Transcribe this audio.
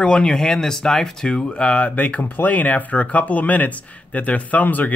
Everyone you hand this knife to, they complain after a couple of minutes that their thumbs are